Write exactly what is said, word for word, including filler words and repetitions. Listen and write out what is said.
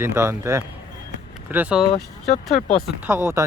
걸린다는데, 그래서 셔틀버스 타고 다니.